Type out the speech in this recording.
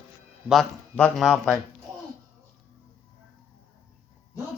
Bak bak ne yapayım. Ne?